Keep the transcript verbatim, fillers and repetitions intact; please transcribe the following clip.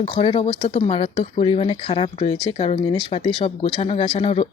ঘরের অবস্থা তো মারাত্মক পরিমাণে খারাপ রয়েছে, কারণ জিনিসপাতি সব গোছানো গাছানো।